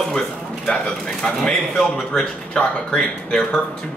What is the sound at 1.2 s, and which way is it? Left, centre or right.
Speech, centre.